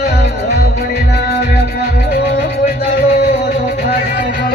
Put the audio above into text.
ભુવાપણીના વેપારમાં કોઈ દાડો તો ખાસ.